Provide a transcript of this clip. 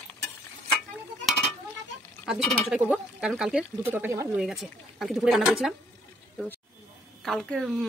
আজকে শুধু মাংসটাই করবো, কারণ কালকে দুটো তরকারি আমার রয়ে গেছে। কালকে দুপুরে রান্না করেছিলাম, তো কালকে।